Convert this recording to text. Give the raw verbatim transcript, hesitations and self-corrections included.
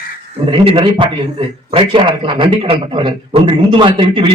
இந்த ரெண்டு நிலைப்பாட்டிலிருந்து புரட்சியாளருக்கு நாம் நன்றி கடன் பட்டவர்கள். ஒன்று, இந்து மதத்தை விட்டு வெளியே.